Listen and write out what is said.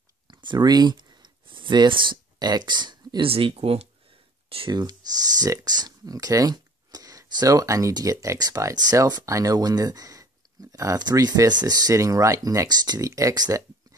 3/5 x is equal to 6. Okay, so I need to get x by itself. I know when the 3/5 is sitting right next to the x, that